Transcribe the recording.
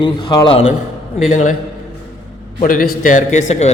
ഹാളാണ്. കണ്ടില്ലേ നിങ്ങളെ? ഇവിടെ ഒരു സ്റ്റെയർ കേസൊക്കെ.